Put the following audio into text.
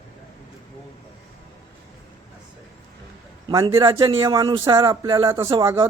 मंदिराच्या नियमानुसार आपल्याला तसं वागावं.